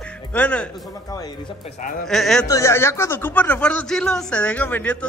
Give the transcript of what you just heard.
Bueno, Esto es una caballeriza pesada. Esto ya cuando ocupan refuerzos chilos, se dejan venir estos.